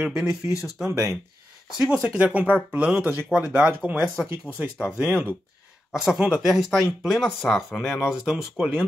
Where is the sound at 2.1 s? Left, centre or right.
Centre.